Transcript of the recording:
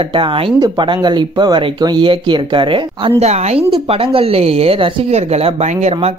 5 படங்கள் இப்போ வரைக்கும் இயக்கியிருக்காரு. அந்த 5 படங்கள்லேயே ரசிகர்களை பயங்கரமா